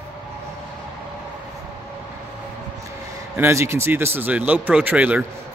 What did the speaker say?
And as you can see, this is a LoPro trailer.